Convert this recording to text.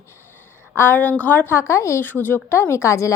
আর ঘর ফাঁকা, এই সুযোগটা আমি কাজে।